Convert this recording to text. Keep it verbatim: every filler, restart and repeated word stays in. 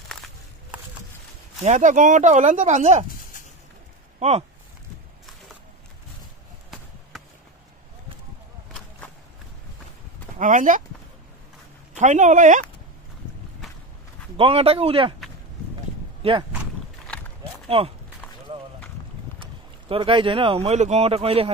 यहाँ त गङ्गटा होला नि त भान्जा। अँ भान्जा छैन होला यहाँ गङ्गटाको उ त्यहाँ त्यहाँ। अँ तर गाइज होइन, मैले गङ्गटा कहिले।